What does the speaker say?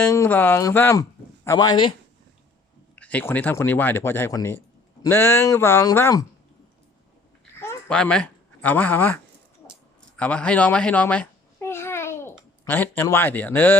งสองสามเอาไหว้สิ ไอ้คนนี้ท่านคนนี้ไหว้เดี๋ยวพ่อจะให้คนนี้หนึ่งสองสาม ไหว้ไหมเอาวะเอาวะ เอาวะให้น้องไหมให้น้องไหม ไม่ให้ งั้นไหว้สิหนึ่ง